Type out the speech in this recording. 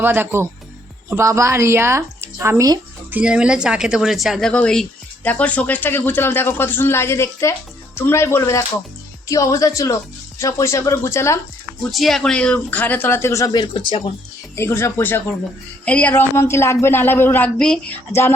বাবা দেখো, বাবা, রিয়া, আমি তিনজনে মিলে চা খেতে বসেছি। আর দেখো, এই দেখো শোকেসটাকে গুছালাম, দেখো কত সুন্দর লাগছে দেখতে, তোমরাই বলবে। দেখো কি অবস্থা ছিল, সব পরিষ্কার করে গুছালাম, গুছিয়ে এখন এই খাটের তলা থেকে সব বের করছি। এখন এইগুলো সব পরিষ্কার করবো। এরিয়া রং মং কি লাগবে না লাগবে রাখবি, যা।